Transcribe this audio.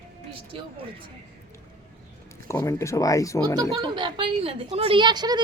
বৃষ্টিও পড়ছে। কমেন্টে সব আইস ওম্যান লেখো। ও তো কোনো ব্যাপারই না। কোনো রিয়াকশন।